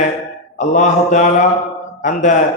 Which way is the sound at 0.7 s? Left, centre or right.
Left.